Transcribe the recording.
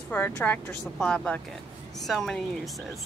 For a Tractor Supply bucket. So many uses.